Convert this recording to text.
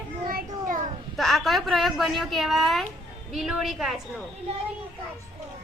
તો આ કયો પ્રયોગ બન્યો કહેવાય? બિલોડી કાચનો.